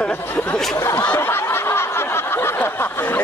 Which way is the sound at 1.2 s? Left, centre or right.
Left.